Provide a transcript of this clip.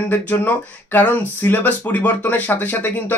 জন্য, কারণ সিলেবাস পরিবর্তনের সাথে সাথে কিন্তু।